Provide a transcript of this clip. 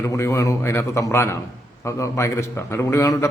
നെടുമുടി വേണു അതിനകത്ത് തമ്പ്രാനാണ്, അത് ഭയങ്കര ഇഷ്ടമാണ്. നെടുമുടി വേണുവിന്റെ.